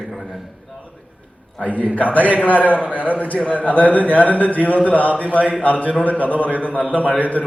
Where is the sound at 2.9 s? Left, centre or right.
Right.